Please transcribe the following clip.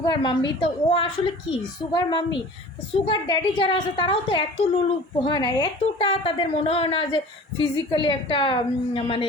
Mummy, তো ও আসলে কি sugar mummy? Sugar daddy যারা আছে তারাও তো এত লোলুপ হয় না, এতটা তাদের মনে হয় না যে ফিজিক্যালি একটা মানে।